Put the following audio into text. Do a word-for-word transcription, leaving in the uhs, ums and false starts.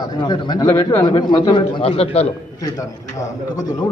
అలా పెట్టు, అలా పెట్టు, మొత్తం పెట్టు. అట్లా అట్లాను. ఇట్లా ఇట్లా. కొద్దిగా.